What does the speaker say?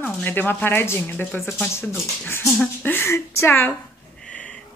Não, né? Deu uma paradinha, depois eu continuo. Tchau!